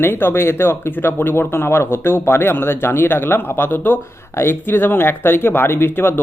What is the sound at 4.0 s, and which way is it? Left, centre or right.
Speech, left.